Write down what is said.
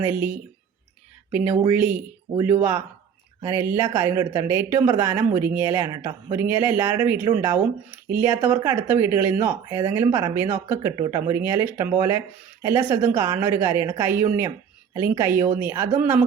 നെല്ലി, പിന്നെ ഉള്ളി, ഉലുവ, അങ്ങനെ എല്ലാ കാര്യങ്ങളും എടുത്തിട്ടുണ്ട്. ഏറ്റവും പ്രധാനം മുരിങ്ങയിലയാണ് കേട്ടോ. മുരിങ്ങയില എല്ലാവരുടെ വീട്ടിലും ഉണ്ടാവും. ഇല്ലാത്തവർക്ക് അടുത്ത വീടുകളിൽ നിന്നോ ഏതെങ്കിലും പറമ്പിൽ നിന്നോ ഒക്കെ കിട്ടും കേട്ടോ. മുരിങ്ങയില ഇഷ്ടംപോലെ എല്ലാ സ്ഥലത്തും കാണുന്ന ഒരു കാര്യമാണ്. കയ്യുണ്യം അല്ലെങ്കിൽ കയ്യോന്നി, അതും നമുക്ക്.